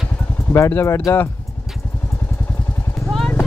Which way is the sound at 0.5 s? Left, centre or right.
Left.